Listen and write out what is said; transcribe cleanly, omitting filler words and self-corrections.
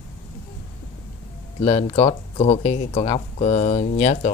Lên cốt của cái con ốc nhớt rồi.